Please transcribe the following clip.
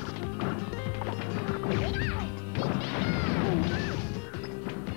(no speech)